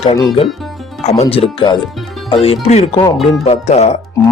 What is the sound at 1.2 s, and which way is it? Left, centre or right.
Speech, centre.